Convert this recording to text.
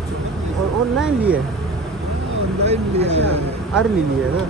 और ऑनलाइन लिए? ऑनलाइन लिया है। अर्ली लिए है ना?